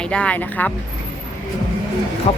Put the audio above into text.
ได้นะครับ ขอบ